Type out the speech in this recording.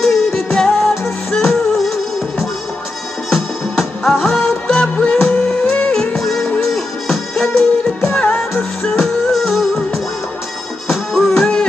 Be together soon. I hope that we can be together soon.